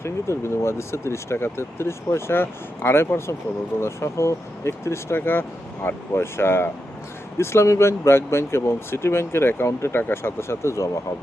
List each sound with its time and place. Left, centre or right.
0.0 s speech: left